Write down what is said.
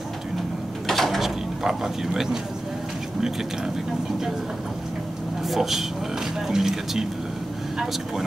D'un personnage qui ne parle pas, qui est muette. J'ai voulu quelqu'un avec beaucoup de force communicative, parce que pour un